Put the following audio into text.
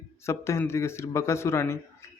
सप्तहिंद केसरी बकासूर आणि.